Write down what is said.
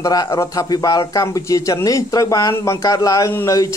រដ្ឋាភិបាលកម្ពុជាចិននេះត្រូវបានបង្កើតឡើងនៅ